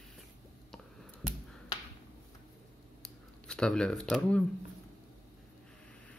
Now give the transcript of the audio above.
Вставляю вторую.